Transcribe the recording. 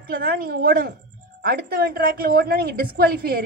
தான் நீங்கள் ஓடணும். அடுத்தவன் ட்ராக்ல ஓடினா நீங்கள் டிஸ்குவாலிஃபை.